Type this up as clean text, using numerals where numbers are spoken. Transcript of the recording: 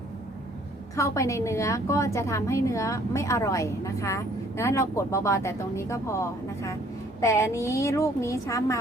เข้าไปในเนื้อก็จะทำให้เนื้อไม่อร่อยนะคะดังนั้นเรากดเบาๆแต่ตรงนี้ก็พอนะคะ แต่อันนี้ลูกนี้ช้ำมา